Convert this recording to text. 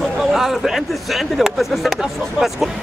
عند اليهود بس.